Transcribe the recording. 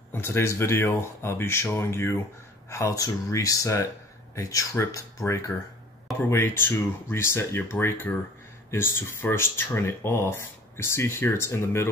In today's video, I'll be showing you how to reset a tripped breaker. The proper way to reset your breaker is to first turn it off. You can see here it's in the middle.